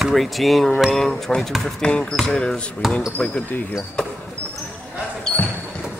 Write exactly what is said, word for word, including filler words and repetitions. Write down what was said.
two eighteen remaining, twenty-two fifteen Crusaders. We need to play good D here.